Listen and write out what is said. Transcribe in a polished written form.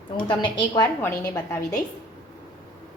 તો હું તમને એકવાર વણીને બતાવી દઈશ.